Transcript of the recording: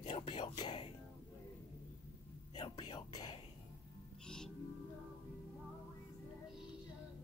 It'll be okay. It'll be okay.